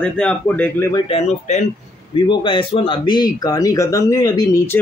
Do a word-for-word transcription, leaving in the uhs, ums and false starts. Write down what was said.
देते हैं आपको। देख ले भाई, ten of ten Vivo का एस वन। अभी कहानी खत्म नहीं हुई, अभी नीचे।